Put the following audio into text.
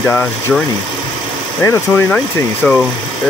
Dodge Journey and a 2019. So